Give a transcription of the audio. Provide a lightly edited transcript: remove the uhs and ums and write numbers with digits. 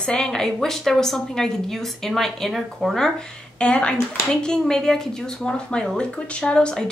Saying I wish there was something I could use in my inner corner, and I'm thinking maybe I could use one of my liquid shadows. I